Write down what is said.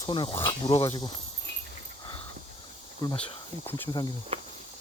손을 확 물어가지고 물 마셔. 군침 삼키는.